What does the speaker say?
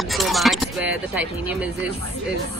Pro Max, where the titanium is